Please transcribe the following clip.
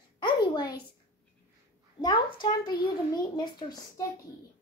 Anyways, now it's time for you to meet Mr. Sticky.